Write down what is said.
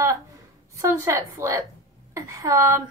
Sunset Flip, and